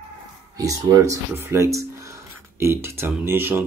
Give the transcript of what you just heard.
His words reflect a determination.